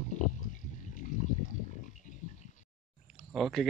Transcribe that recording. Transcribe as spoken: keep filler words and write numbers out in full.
Oke.